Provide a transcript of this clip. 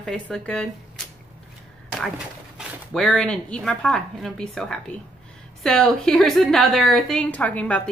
Face look good? I'd wear it and eat my pie and I'd be so happy. So here's another thing talking about the